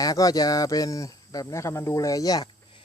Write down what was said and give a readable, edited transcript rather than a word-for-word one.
ก็จะเป็นแบบนี้ครับมันดูแลยาก